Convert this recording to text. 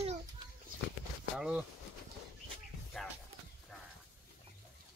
କାଳୁ।